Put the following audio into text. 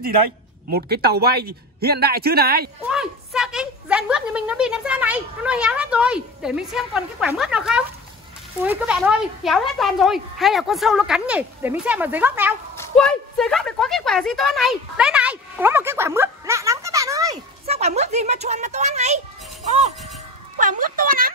Gì đây? Một cái tàu bay hiện đại chứ này. Ôi, sao cái dàn mướp nhà mình nó bị làm sao này? Nó héo hết rồi. Để mình xem còn cái quả mướp nào không. Ui các bạn ơi, héo hết dàn rồi. Hay là con sâu nó cắn nhỉ? Để mình xem ở dưới góc nào. Ui, dưới góc này có cái quả gì to này. Đây này, có một cái quả mướp lạ lắm các bạn ơi. Sao quả mướp gì mà tròn mà to này? Ồ, quả mướp to lắm.